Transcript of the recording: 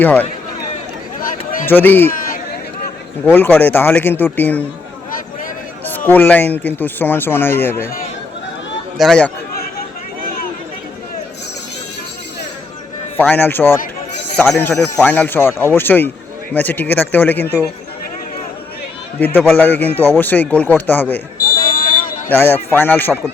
হয়। যদি গোল করে তাহলে কিন্তু team score line কিন্তু সমান সমান হয়ে যাবে। দেখা যাক, final shot, sudden শটের final shot. অবশ্যই ম্যাচে টিকে থাকতে হলে কিন্তু বৃদ্ধপাল্লাকে কিন্তু অবশ্যই গোল করতে হবে। দেখা যাক ফাইনাল শট।